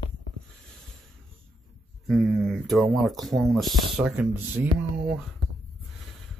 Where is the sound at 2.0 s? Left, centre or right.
Centre.